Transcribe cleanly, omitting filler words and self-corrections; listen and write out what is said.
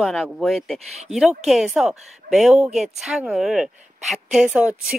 안 하고 뭐 했대. 이렇게 해서 매옥의 창을 밭에서.